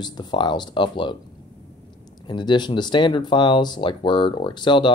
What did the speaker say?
The files to upload. In addition to standard files like Word or Excel.